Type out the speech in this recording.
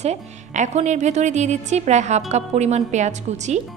এখন এর ভেতরে দিয়ে দিচ্ছি প্রায় হাফ কাপ পরিমাণ পেঁয়াজ কুচি।